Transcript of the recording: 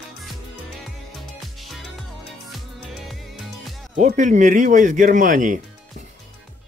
Opel Meriva из Германии.